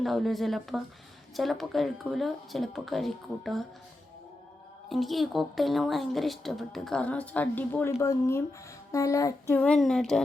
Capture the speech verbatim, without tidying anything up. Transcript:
ഉണ്ടാവില്ല. ചിലപ്പോൾ ചിലപ്പോൾ കഴിക്കൂല, ചിലപ്പോൾ കഴിക്കൂട്ടാ. എനിക്ക് ഈ കോക്ടെയിലിനെ ഭയങ്കര ഇഷ്ടപ്പെട്ടു. കാരണം വെച്ചാൽ അടിപൊളി ഭംഗിയും നല്ല ആക്റ്റീവ് തന്നെയായിട്ട്.